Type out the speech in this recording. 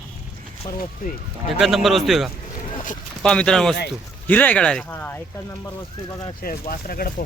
Number वस्तू आहे. एकच नंबर वस्तू आहे का? पहा मित्रांनो, वस्तू हिरा आहे का डायरेक्ट? हा, एकच नंबर वस्तू आहे. बघा, वासराकडे.